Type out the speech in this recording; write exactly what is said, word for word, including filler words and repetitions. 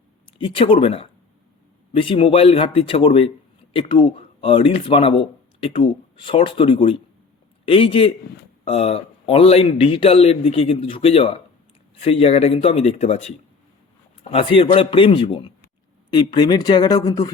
ইচ্ছা করবে না, বেশি মোবাইল ঘাঁটতে ইচ্ছা করবে, একটু রিলস বানাবো, একটু শর্টস তৈরি করি। এই যে অনলাইন ডিজিটালের দিকে কিন্তু ঝুঁকে যাওয়া, সেই জায়গাটা কিন্তু আমি দেখতে পাচ্ছি। আসি এরপরে প্রেম জীবন। এই প্রেমের জায়গাটাও কিন্তু।